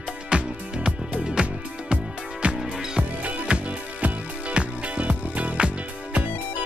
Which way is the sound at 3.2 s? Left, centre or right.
Right.